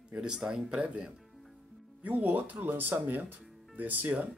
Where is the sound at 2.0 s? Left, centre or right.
Right.